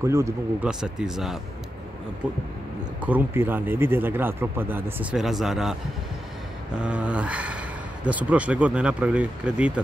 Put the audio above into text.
Ljudi mogu glasati za korumpirane, vide da grad propada, da se sve razara, da su prošle godine napravili kredita.